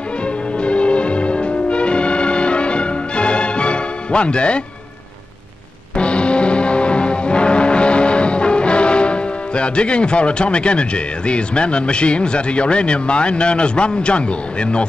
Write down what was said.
One day, they are digging for atomic energy, these men and machines at a uranium mine known as Rum Jungle in North